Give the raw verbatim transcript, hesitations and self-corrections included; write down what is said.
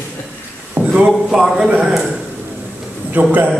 लोग पागल हैं जो कह।